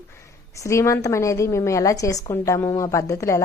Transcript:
శ్రీమంతం అనేది మేము ఎలా చేసుకుంటాము, మా పద్ధతులు ఎలా.